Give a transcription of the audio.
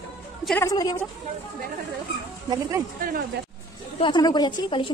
ছেলে কালেকশন দেখিয়ে বসো। তো এখন আমরা উপরে যাচ্ছি কালেকশন।